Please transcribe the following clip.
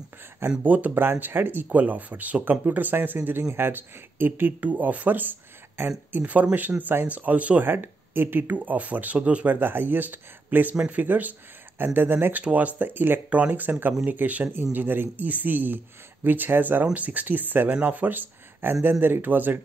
And both branch had equal offers. So computer science engineering had 82 offers and information science also had 82 offers. So those were the highest placement figures. And then the next was the electronics and communication engineering, ECE, which has around 67 offers. And then there it was a